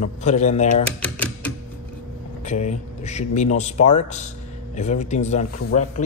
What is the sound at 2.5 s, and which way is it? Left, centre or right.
Speech, left.